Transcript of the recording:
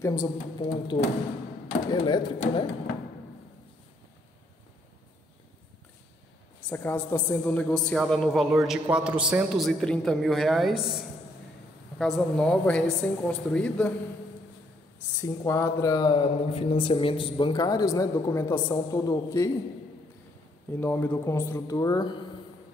Temos o ponto elétrico, né? Essa casa está sendo negociada no valor de 430 mil reais. Uma casa nova, recém-construída, se enquadra em financiamentos bancários, né? Documentação toda ok, em nome do construtor.